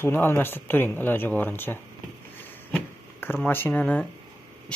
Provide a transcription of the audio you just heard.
Suvni almashtirib turing iloji boricha. Kir mashinani.